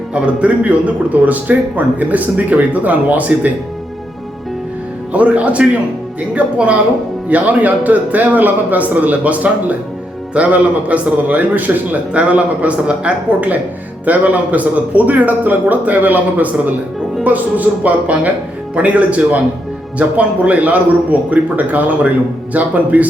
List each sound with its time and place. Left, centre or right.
0.1 s a man's voice: right
5.1 s a man's voice: right
12.1 s a man's voice: right
14.0 s a man's voice: right